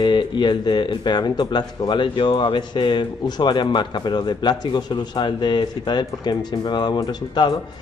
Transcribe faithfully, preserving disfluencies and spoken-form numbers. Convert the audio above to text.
Y el de el pegamento plástico, ¿vale? Yo a veces uso varias marcas, pero de plástico suelo usar el de Citadel porque siempre me ha dado buen resultado.